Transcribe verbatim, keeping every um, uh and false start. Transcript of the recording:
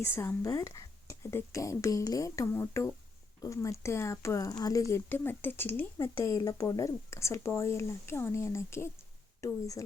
ಸಾಂಬಾರು. ಅದಕ್ಕೆ ಬೇಳೆ, ಟೊಮೊಟೊ ಮತ್ತು ಪ ಆಲೂಗೆಡ್ಡೆ ಮತ್ತು ಚಿಲ್ಲಿ ಮತ್ತು ಯಲ್ಲೋ ಪೌಡರ್, ಸ್ವಲ್ಪ ಆಯಿಲ್ ಹಾಕಿ, ಆನಿಯನ್ ಹಾಕಿ, ಟೂ ವಿಸಲ್.